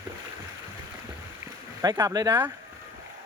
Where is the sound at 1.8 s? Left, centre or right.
Centre.